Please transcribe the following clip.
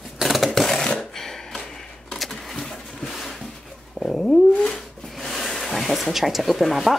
Oh, my husband tried to open my box.